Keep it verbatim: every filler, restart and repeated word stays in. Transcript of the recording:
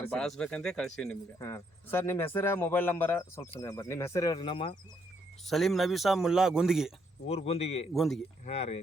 ಬಳಸ್ಬೇಕಂತ ಕಳ್ಸೀವಿ ನಿಮ್ಗೆ. ಹಾಂ ಸರ್, ನಿಮ್ಮ ಹೆಸರ, ಮೊಬೈಲ್ ನಂಬರ ಸ್ವಲ್ಪ ನಂಬರ್, ನಿಮ್ಮ ಹೆಸರು ಹೇಳ್ರಿ ನಮ್ಮ. ಸಲೀಂ ನಬೀಸಾ ಮುಲ್ಲಾ, ಗುಂದಗಿ. ಊರ್ ಗುಂದಿಗೆ. ಗುಂದಗಿ. ಹಾಂ ರೀ.